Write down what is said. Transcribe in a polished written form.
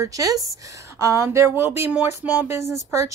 Purchase. There will be more small business purchase.